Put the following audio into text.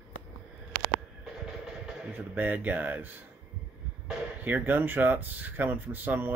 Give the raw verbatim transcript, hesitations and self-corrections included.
These are the bad guys. Hear gunshots coming from somewhere.